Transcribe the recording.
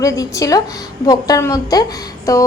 দিচ্ছিল ভোগটার মধ্যে। তো।